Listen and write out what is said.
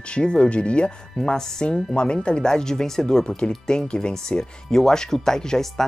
Eu diria, mas sim uma mentalidade de vencedor, porque ele tem que vencer. E eu acho que o Taiki já está